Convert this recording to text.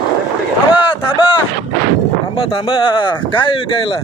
थांबा थांबा थांबा थांबा. काय विकायला?